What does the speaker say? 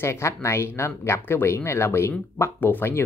Xe khách này nó gặp cái biển này là biển bắt buộc phải nhường.